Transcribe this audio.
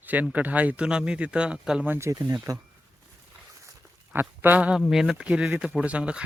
शेणखत हा इथून आम्ही तिथं कलमांच्या इथे नेतो. आत्ता मेहनत केलेली तर पुढे चांगलं.